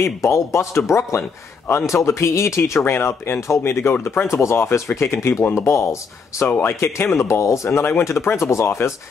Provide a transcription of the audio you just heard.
Ballbusta Brooklyn, until the PE teacher ran up and told me to go to the principal's office for kicking people in the balls. So I kicked him in the balls, and then I went to the principal's office.